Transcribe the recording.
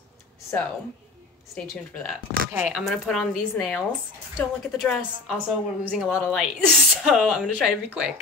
So stay tuned for that. Okay, I'm gonna put on these nails. Don't look at the dress. Also, we're losing a lot of light, so I'm gonna try to be quick.